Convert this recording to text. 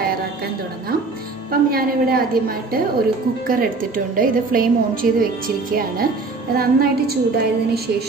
തയ്യാറാക്കാൻ തുടങ്ങാം. അപ്പം ഞാനിവിടെ ആദ്യമായിട്ട് ഒരു കുക്കർ എടുത്തിട്ടുണ്ട്. ഇത് ഫ്ലെയിം ഓൺ ചെയ്ത് വെച്ചിരിക്കുകയാണ്. അത് നന്നായിട്ട് ചൂടായതിന് ശേഷം